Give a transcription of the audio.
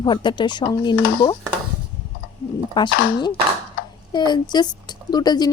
ভর্তাটার সঙ্গে নিব, পাশে নিয়ে জাস্ট দুটো জিনিস।